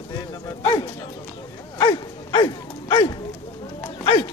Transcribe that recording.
Ay! Ay! Ay! Ay! Ay!